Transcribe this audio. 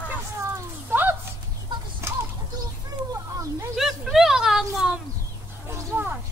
Dat? Dat is op. Doe fluo aan, mensen. Doe fluo aan, man. Echt waar.